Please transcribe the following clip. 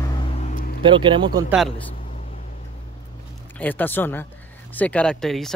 Pero queremos contarles, esta zona se caracteriza.